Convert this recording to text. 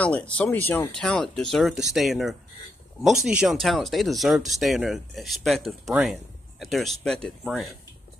Some of these young talent deserve to stay in their, most of these young talents, they deserve to stay in their respective brand, at their respected brand.